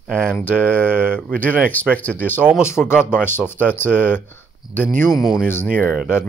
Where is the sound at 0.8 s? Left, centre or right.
Right.